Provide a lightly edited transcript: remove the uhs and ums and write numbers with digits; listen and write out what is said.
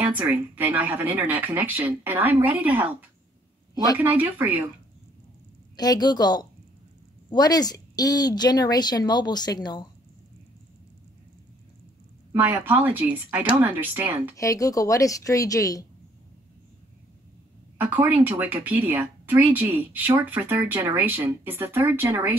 Answering, then I have an internet connection, and I'm ready to help. What can I do for you? Hey Google, what is E generation mobile signal? My apologies, I don't understand. Hey Google, what is 3G? According to Wikipedia, 3G, short for third generation, is the third generation.